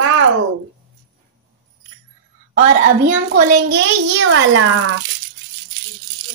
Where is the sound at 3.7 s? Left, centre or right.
Right.